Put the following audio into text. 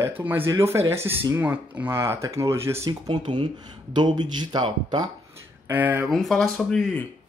Mas ele oferece sim uma tecnologia 5.1 Dolby Digital, tá? Vamos falar sobre.